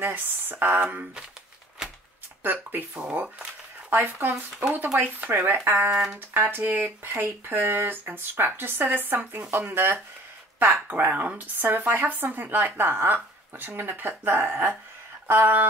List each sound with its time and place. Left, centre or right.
0.0 s speech: right
1.8 s a sound: centre
2.4 s speech: right
3.0 s speech: right
3.9 s speech: right
10.9 s speech: right
15.2 s a sound: right